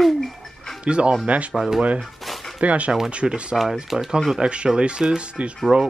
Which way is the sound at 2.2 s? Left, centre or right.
Centre.